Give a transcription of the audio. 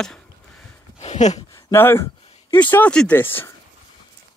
No, you started this.